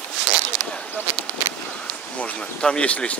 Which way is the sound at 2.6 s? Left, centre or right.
Centre.